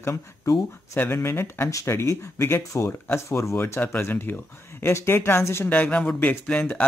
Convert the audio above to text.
Become 2, 7 minute and study. We get 4, as 4 words are present here. A state transition diagram would be explained.